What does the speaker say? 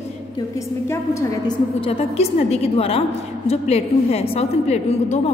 क्योंकि इसमें क्या पूछा गया था, इसमें पूछा था किस नदी के द्वारा जो प्लेटू है, साउथर्न प्लेटू, उनको दो।